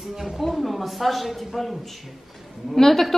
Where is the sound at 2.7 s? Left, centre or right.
Centre.